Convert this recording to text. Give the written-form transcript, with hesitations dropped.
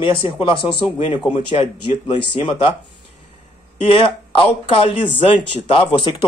A circulação sanguínea, como eu tinha dito lá em cima, tá? E é alcalizante, tá? Você que